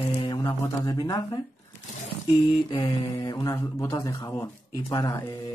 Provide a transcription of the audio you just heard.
Unas gotas de vinagre y unas gotas de jabón. Y para